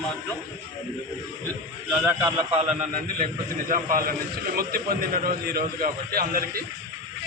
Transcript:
మాత్రం రజాకార్ల పాలన నుండి లేకపోతే నిజాం పాలన నుంచి విముక్తి పొందిన రోజు ఈ రోజు కాబట్టి అందరికీ.